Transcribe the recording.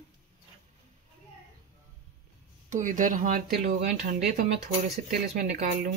तो इधर हमारे तिल हो गए ठंडे, तो मैं थोड़े से तिल इसमें निकाल लूँगी।